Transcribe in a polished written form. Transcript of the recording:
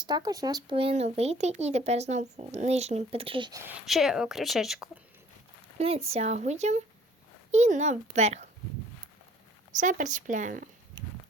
Так ось у нас повинно вийти. І тепер знову в нижнім крючечку натягуємо і наверх. Все причіпляємо.